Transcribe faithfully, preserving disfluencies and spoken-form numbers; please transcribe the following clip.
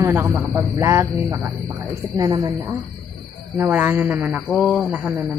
Naman ako makapag-vlog, may maka, makaisip na naman na, ah, nawala na naman ako, naka na naman.